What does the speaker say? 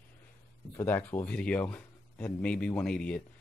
for the actual video and maybe 180 it.